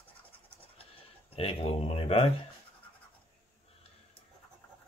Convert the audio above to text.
Igloo money bag.